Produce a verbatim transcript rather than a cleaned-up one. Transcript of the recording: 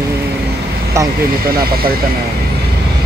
tangke nito na papalitan namin.